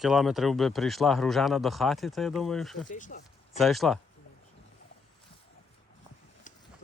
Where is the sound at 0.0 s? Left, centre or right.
Centre.